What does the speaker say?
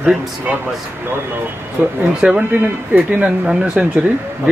Times, not much, not now. So in 17th and 1800 century,